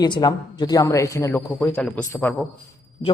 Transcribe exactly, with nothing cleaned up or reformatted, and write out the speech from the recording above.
দিয়েছিলাম, যদি আমরা এখানে লক্ষ্য করি তাহলে বুঝতে পারবো।